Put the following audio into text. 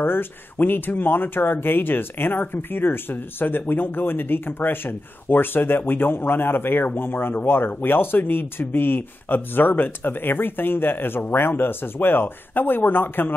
We need to monitor our gauges and our computers so that we don't go into decompression or so that we don't run out of air when we're underwater. We also need to be observant of everything that is around us as well. That way we're not coming